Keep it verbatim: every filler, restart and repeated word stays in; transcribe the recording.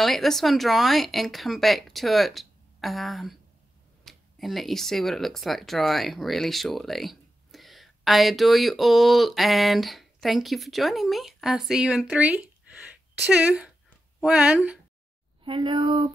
I'll let this one dry and come back to it um, and let you see what it looks like dry really shortly. I adore you all and thank you for joining me. I'll see you in three, two, one. Hello.